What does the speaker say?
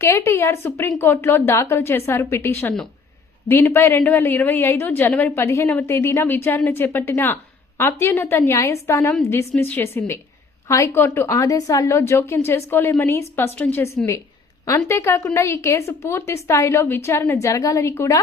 కేటీఆర్ సుప్రీంకోర్టులో దాఖలు చేశారు పిటిషన్ను. దీనిపై 2025 జనవరి 15వ తేదీన విచారణ చేపట్టిన అత్యున్నత న్యాయస్థానం డిస్మిస్ చేసింది. హైకోర్టు ఆదేశాల్లో జోక్యం చేసుకోలేమని స్పష్టం చేసింది. అంతేకాకుండా ఈ కేసు పూర్తి స్థాయిలో విచారణ జరగాలని కూడా.